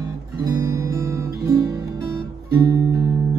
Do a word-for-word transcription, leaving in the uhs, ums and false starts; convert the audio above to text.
(no speech)